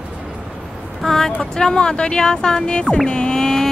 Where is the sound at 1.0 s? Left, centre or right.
Centre.